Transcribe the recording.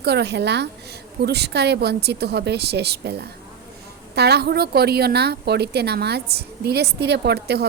করো হেলা, পুরস্কারে বঞ্চিত হবে শেষ বেলা। তাড়াহুড়ো করিও না পড়িতে নামাজ, ধীরে স্থিরে পড়তে হবে।